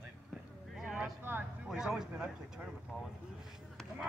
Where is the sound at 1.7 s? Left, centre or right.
Centre.